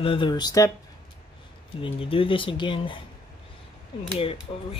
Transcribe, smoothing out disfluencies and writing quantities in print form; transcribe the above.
Another step, and then you do this again, and here, over.